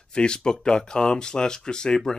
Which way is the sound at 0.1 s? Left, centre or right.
Left.